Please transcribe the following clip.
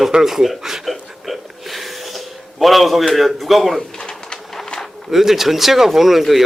말고. 뭐라고 소개를 해요? 누가 보는데? 너희들 전체가 보는 그.